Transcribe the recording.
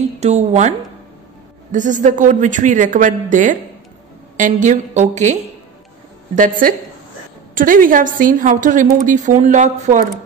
21. This is the code which we recovered there, and give OK. That's it. Today we have seen how to remove the phone lock for